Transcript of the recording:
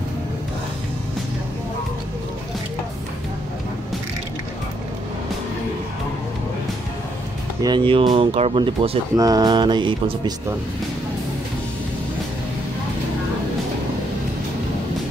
Yan yung carbon deposit na naiipon sa piston.